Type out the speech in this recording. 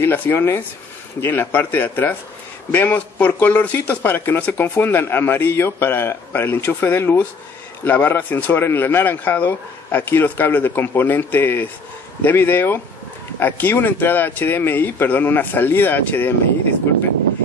Ventilaciones. Y en la parte de atrás vemos por colorcitos para que no se confundan: amarillo para el enchufe de luz, la barra sensor en el anaranjado, aquí los cables de componentes de video, aquí una entrada HDMI, perdón, una salida HDMI, disculpen.